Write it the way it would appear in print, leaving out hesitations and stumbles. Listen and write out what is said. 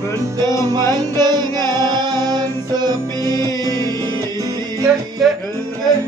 Berteman dengan sepi.